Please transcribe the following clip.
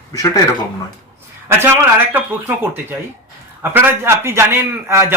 বিষয়টা এরকম নয়। আচ্ছা, আমার আরেকটা প্রশ্ন করতে চাই। আপনি জানেন।